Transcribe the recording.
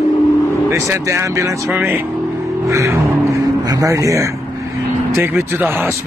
They sent the ambulance for me. I'm right here. Take me to the hospital.